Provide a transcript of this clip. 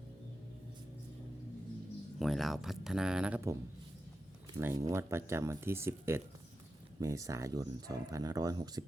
หวยลาวพัฒนานะครับผม ในงวดประจำวันที่ 11 เมษายน 2568